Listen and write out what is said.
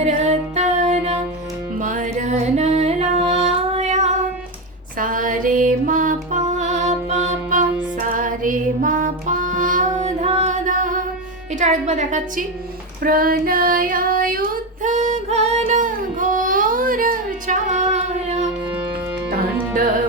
রতন মরণ লায়া, সারে মা পা পা পা সারে মা পা ধা ধা। এটা আরেকবার দেখাচ্ছি। প্রলয় যুদ্ধ ঘন ঘোর ছায়া, তাণ্ডব।